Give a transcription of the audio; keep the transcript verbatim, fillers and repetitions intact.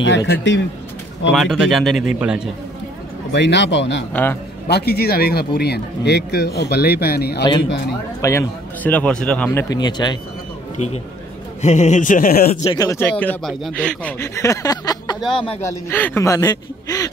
खट्टी। टमाटर तो जाते नहीं दही भल्ले च। भाई ना पाओ ना। हाँ। बाकी चीज़ां वेख ला पूरियां ने। एक ओ बल्ले ही पै नहीं, आलू ही पै नहीं। भाईजान, सिर्फ और सिर्फ हमने पीनी है चाय, ठीक है। शक्ल चेक कर। भाईजान, धोखा हो गया। आजा, मैं गाली नहीं। माने।